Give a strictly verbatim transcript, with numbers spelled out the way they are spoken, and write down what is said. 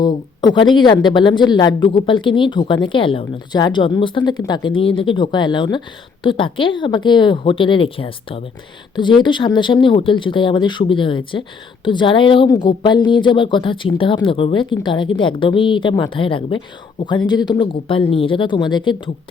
ওখানে গিয়ে জানতে পারলাম যে লাড্ডু গোপালকে নিয়ে ঢোকা নাকি অ্যালাউ না, তো যার জন্মস্থান তাকে তাকে নিয়ে নাকি ঢোকা অ্যালাউ না, তো তাকে আমাকে হোটেলে রেখে আসতে হবে। তো যেহেতু সামনাসামনি হোটেল ছিল তাই আমাদের সুবিধা হয়েছে। তো যারা এরকম গোপাল নিয়ে যাবার কথা চিন্তা ভাবনা করবে কিন্তু তারা কিন্তু একদমই এটা মাথায় রাখবে, ওখানে যদি তোমরা গোপাল নিয়ে যাও তা তোমাদেরকে ঢুকতে।